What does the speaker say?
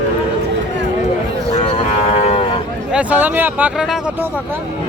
এ সাদা মিয়া, পাকড়াটা কত? পাকড়া?